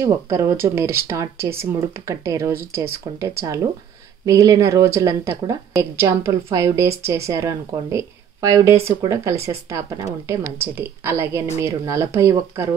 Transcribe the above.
ఒక్కరోజు మీరు స్టార్ట్ చేసి ముడుపు కట్టే రోజు చేసుకుంటే చాలు. మిగిలిన రోజులంతా కూడా ఎగ్జాంపుల్ 5 డేస్ చేశారు అనుకోండి, 5 డేస్ కూడా కలశ స్థాపన ఉంటే మంచిది. అలాగే మీరు 41